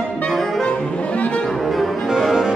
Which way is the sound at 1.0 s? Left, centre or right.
Left.